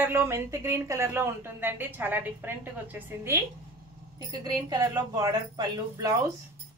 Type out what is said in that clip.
లో మెంతి green colour లో ఉంటుందండి. చాలా డిఫరెంట్ గా వచ్చేసింది. థిక్ గ్రీన్ కలర్ లో బార్డర్, పళ్ళు, బ్లౌజ్.